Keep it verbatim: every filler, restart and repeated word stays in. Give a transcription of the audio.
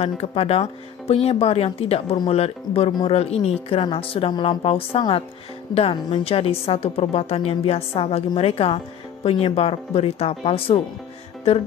Kepada penyebar yang tidak bermoral, bermoral ini kerana sudah melampau sangat dan menjadi satu perbuatan yang biasa bagi mereka penyebar berita palsu.